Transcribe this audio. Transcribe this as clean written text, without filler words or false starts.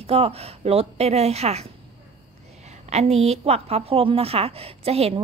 ก็ลดไปเลยค่ะ อันนี้กวักพระพรหมนะคะ จะเห็น